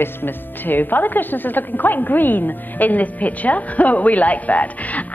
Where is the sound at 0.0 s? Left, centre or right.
Left.